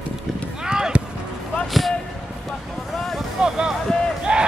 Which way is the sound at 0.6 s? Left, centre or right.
Right.